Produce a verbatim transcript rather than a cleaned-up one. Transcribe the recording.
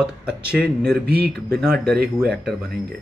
अच्छे, निर्भीक, बिना डरे हुए एक्टर बनेंगे।